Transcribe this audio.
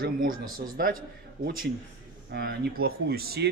Уже можно создать очень неплохую серию.